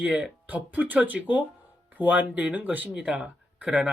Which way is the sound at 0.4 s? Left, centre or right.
Right.